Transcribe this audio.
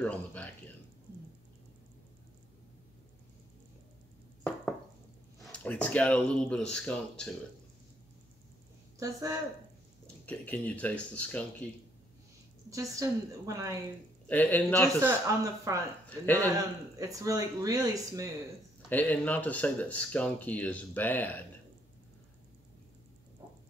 On the back end. It's got a little bit of skunk to it. Does it? Can you taste the skunky? Just in when I and not just on the front. It's really, really smooth. And not to say that skunky is bad.